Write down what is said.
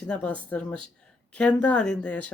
İçine bastırmış, kendi halinde.